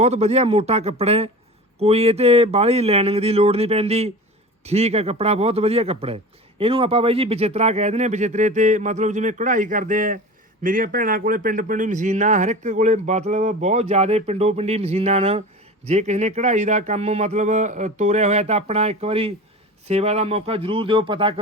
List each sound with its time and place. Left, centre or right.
0.0 s speech: centre